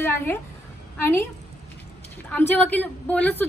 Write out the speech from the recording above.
आहे आणि आमचे वकील बोलत सुद्धा.